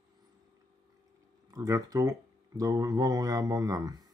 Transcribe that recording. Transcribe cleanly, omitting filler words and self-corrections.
Gettó, de valójában nem.